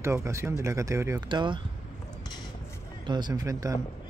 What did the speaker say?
Esta ocasión de la categoría octava, donde se enfrentan.